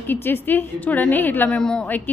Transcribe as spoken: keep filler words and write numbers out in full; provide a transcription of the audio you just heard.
ఎక్కిచ్చేసి చూడండి ఇట్లా మేము ఎక్కి.